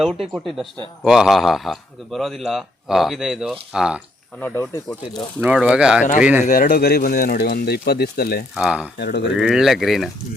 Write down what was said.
ಡೌಟಿ ಕೊಟ್ಟಿದ್ದಷ್ಟೇ. ಓ ಹಾ ಹಾ ಹಾ ಇದು ಬರೋದಿಲ್ಲ, ಹೋಗಿದೆ ಇದು ಅನ್ನೋ ಡೌಟಿ ಕೊಟ್ಟಿದ್ದು. ನೋಡುವಾಗ ಗ್ರೀನ್. ಇದು ಎರಡು ಗರಿ ಬಂದಿದೆ ನೋಡಿ, ಒಂದು 20 ದಿವಸದಲ್ಲಿ. ಎರಡು ಗರಿ. ಒಳ್ಳೆ ಗ್ರೀನ್.